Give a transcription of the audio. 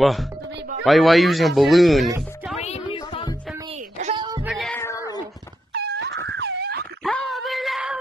Why are you using a balloon? Scream, you come to me. Hello, balloon! Hello, balloon!